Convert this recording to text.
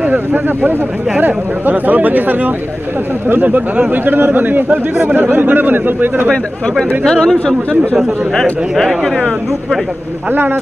ಸ್ವಲ್ಪ ಬಗ್ಗಿ ಸರ್, ನೀವು ಸ್ವಲ್ಪ ಈ ಕಡೆ ಬನ್ನಿ, ಸ್ವಲ್ಪ ಈ ಕಡೆ ಬನ್ನಿ, ಸ್ವಲ್ಪ ಈ ಕಡೆ ಬನ್ನಿ, ಸ್ವಲ್ಪ ಸರ್, ಒಂದು ನಿಮಿಷ, ಒಂದು ನಿಮಿಷ, ಅಲ್ಲ ಅಣ್ಣ.